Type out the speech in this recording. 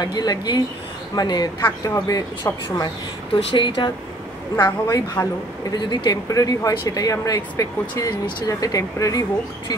লাগিয়ে লাগিয়েই মানে থাকতে হবে সব সময়। তো সেইটা না হওয়াই ভালো। এটা যদি টেম্পোরারি হয়, সেটাই আমরা এক্সপেক্ট করছি যে জিনিসটা যাতে টেম্পোরারি হোক।